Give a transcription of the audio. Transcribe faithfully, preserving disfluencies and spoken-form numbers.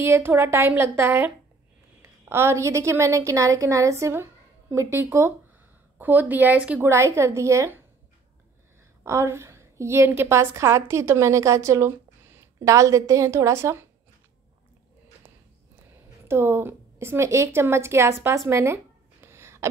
ये थोड़ा टाइम लगता है। और ये देखिए मैंने किनारे किनारे से मिट्टी को खोद दिया है, इसकी गुड़ाई कर दी है। और ये इनके पास खाद थी तो मैंने कहा चलो डाल देते हैं थोड़ा सा। तो इसमें एक चम्मच के आसपास मैंने।